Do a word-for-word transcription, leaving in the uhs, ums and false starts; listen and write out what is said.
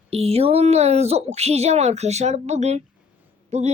Yorumlarınızı okuyacağım arkadaşlar. Bugün bugün.